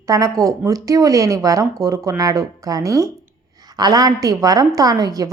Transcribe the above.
తనకు మృత్యువు లేని వరం కోరుకున్నాడు. కానీ అలాంటి వరం తాను